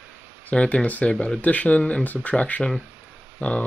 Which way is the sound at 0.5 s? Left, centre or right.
Centre.